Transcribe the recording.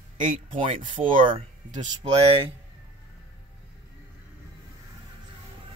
8.4 display.